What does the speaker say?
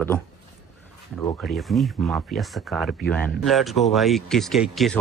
दो। वो खड़ी अपनी mafia Scorpio N. Let's go भाई, 21 के 21।